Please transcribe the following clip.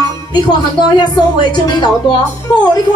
你看韩国遐所有的奖励老大，哦，你看。